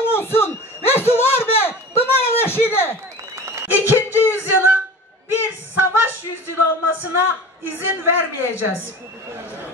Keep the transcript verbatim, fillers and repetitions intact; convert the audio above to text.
Olsun ve suvar be, bimane weşî de. İkinci yüzyılın bir savaş yüzyılı olmasına izin vermeyeceğiz.